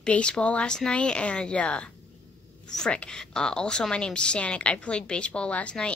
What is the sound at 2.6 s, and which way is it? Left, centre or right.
A woman's voice, centre.